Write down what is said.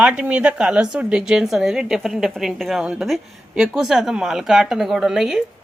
వాటి మీద colours designs అనేది డిఫరెంట్ డిఫరెంట్గా ఉంటుంది. ఎక్కువ శాతం మాల్ కాటన్ కూడా ఉన్నాయి.